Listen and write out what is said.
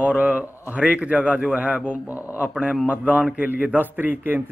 और हर एक जगह जो है वो अपने मतदान के लिए 10 तारीख के।